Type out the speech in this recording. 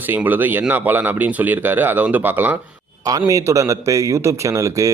செய்யும் பொழுது என்ன பலன் அப்படின்னு சொல்லியிருக்காரு. அதை வந்து பார்க்கலாம். ஆன்மீகத்தோட நட்பு யூடியூப் சேனலுக்கு.